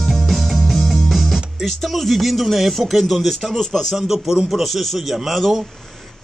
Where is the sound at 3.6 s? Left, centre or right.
Centre.